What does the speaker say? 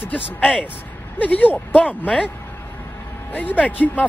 To get some ass. Nigga, you a bum, man. Man, you better keep my